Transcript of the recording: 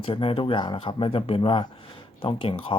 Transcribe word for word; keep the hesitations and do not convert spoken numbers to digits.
เซตให้ทุกอย่างนะครับ ไม่จำเป็นว่า ต้องเก่งคอม